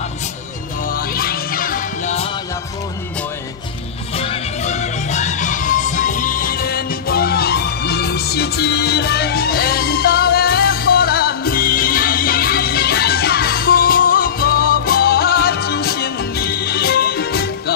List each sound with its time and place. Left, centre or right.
0.8 s music: left
4.1 s music: left